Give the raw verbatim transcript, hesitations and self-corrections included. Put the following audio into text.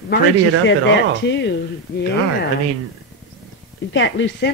Margie said Pretty it up at that all. too. Yeah. God, I mean, In fact, Lucinda.